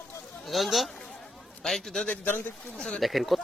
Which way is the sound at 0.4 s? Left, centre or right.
Centre.